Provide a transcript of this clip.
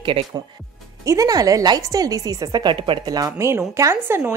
கிடைக்கும். இதனால life style டிசீசஸை கட்டுப்படுத்தலாம். மேலும் கேன்சர் நோய்.